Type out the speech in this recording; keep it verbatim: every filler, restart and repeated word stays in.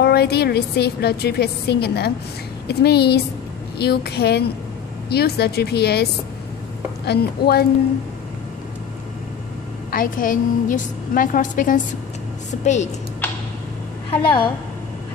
Already received the G P S signal. It means you can use the G P S, and when I can use micro speaker speak. Hello.